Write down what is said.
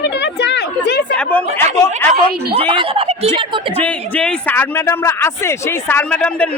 এবং এবং এবং যেই স্যার ম্যাডামরা আছে, সেই স্যার ম্যাডামদের।